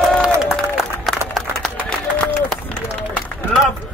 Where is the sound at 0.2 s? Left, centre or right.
Centre.